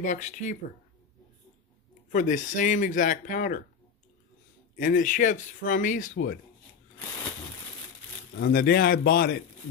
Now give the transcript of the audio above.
Bucks cheaper for the same exact powder. And it ships from Eastwood. On the day I bought it,